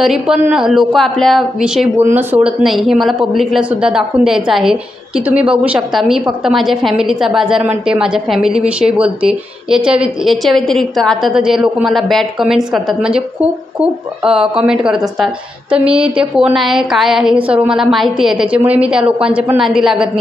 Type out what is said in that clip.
तरी पण लोक आपल्याविषयी बोलणं सोडत नाही, हे मला पब्लिकलासुद्धा दाखवून द्यायचं आहे की तुम्ही बघू शकता, मी फक्त माझ्या फॅमिलीचा बाजार म्हणते, माझ्या फॅमिलीविषयी बोलते. याच्या व्यतिरिक्त आता तर जे लोक मला बॅड कमेंट्स करतात, म्हणजे खूप खूप कमेंट करत असतात, तर मी ते कोण आहे काय आहे हे सर्व मला माहिती आहे, त्याच्यामुळे मी त्या लोकांच्या पण नांदी लागत नाही.